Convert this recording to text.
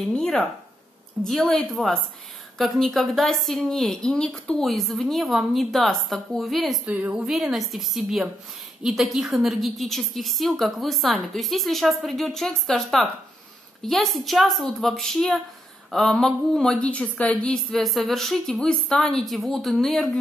Мира делает вас как никогда сильнее, и никто извне вам не даст такой уверенности в себе и таких энергетических сил, как вы сами. То есть, если сейчас придет человек, скажет так, я сейчас вот вообще могу магическое действие совершить, и вы станете вот энергию.